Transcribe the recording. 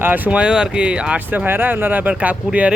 সময়ও আর কি আসছে ভাইরা, ওনারা আবার কুরিয়ারে।